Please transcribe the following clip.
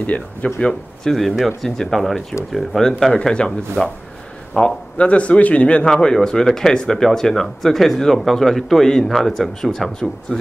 一点了，你就不用，其实也没有精简到哪里去，我觉得，反正待会看一下我们就知道。好，那这 switch 里面它会有所谓的 case 的标签呐，这个 case 就是我们刚说要去对应它的整数常数，这是。